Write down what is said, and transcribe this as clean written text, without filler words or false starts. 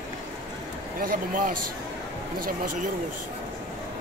Ένας από εμάς ο Γιώργος.